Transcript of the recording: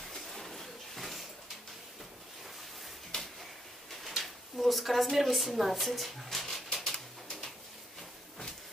Блузка размер 18.